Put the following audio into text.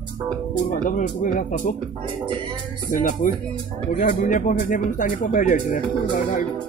Kurwa, dobrze, że kupiłem zapasów. Ten napój. Bo jakbym nie poszedł, nie byłem w stanie powiedzieć, że kurwa, daj.